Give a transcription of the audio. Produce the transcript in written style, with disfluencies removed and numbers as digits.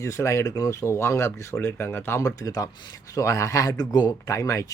எல்லாம் எடுக்கணும். ஸோ வாங்க அப்படி சொல்லியிருக்காங்க. தாம்பரத்துக்கு தான். So I have to go, time ஆயிடுச்சு.